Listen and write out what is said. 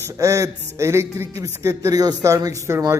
Evet, elektrikli bisikletleri göstermek istiyorum.